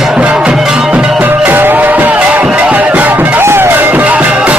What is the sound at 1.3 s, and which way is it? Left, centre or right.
Music, right.